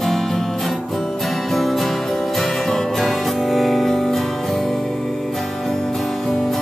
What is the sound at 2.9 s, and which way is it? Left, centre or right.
Music, centre.